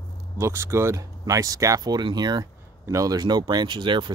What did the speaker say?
Looks good. Nice scaffold in here. You know, there's no branches there for